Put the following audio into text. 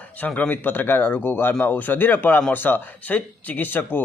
संक्रमित पत्रकारहरूको घरमा औषधि र परामर्श सहित चिकित्सकको।